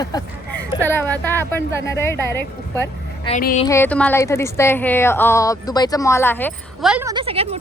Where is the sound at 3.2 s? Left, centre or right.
Left.